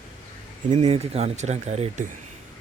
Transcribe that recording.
ഇനി നിങ്ങൾക്ക് കാണിച്ചു തരാൻ കാര്യമായിട്ട്.